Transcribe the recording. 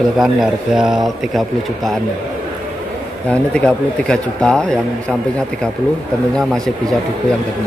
Kan harga 30 jutaan ya. Yang ini 33 juta, yang sampingnya 30, tentunya masih bisa digoyang teman.